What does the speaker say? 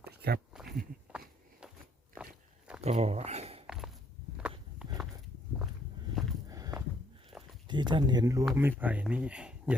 ครับ ก็ ที่ท่านเห็นรั้วไม้ไผ่นี่